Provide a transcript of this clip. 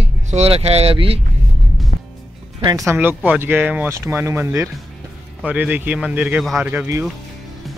सो रखा है अभी। फ्रेंड्स हम लोग पहुंच गए मोस्टामानू मंदिर और ये देखिए मंदिर के बाहर का व्यू।